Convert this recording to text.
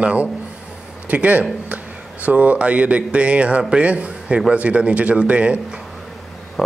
हो, ठीक है। सो आइए देखते हैं, यहाँ पे एक बार सीधा नीचे चलते हैं।